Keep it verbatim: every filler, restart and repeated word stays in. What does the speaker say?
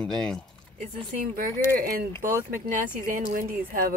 Thing. It's the same burger, and both McNasty's and Wendy's have a